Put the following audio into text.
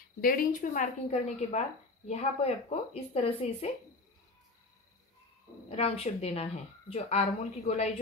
1.5 inch पे marking करने के बाद यहाँ पर आपको इस तरह से इसे राउंड शेप देना है। जो आर्मोल की गोलाई जो